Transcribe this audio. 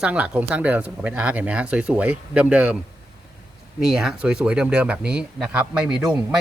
สร้างหลักโครงสร้างเดิมสำหรับเป็นอาร์คเห็นไหมฮะสวยๆเดิมๆนี่ฮะสวยๆเดิมๆแบบนี้นะครับไม่มีดุ้งไม่